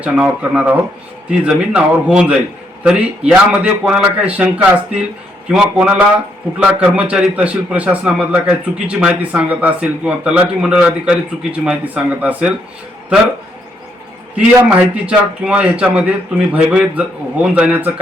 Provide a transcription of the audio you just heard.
नावावर करणार आहोत, ती जमीन नावावर होऊन जाईल. तरी यामध्ये कोणाला काही शंका असतील किंवा कोणाला कुठला कर्मचारी तहसील प्रशासनामधला काही चुकीची माहिती सांगत असेल किंवा तलाठी मंडळ अधिकारी चुकीची माहिती सांगत असेल, तर ती या माहितीच्या किंवा ह्याच्यामध्ये तुम्ही भयभीत होऊन जाण्याचं.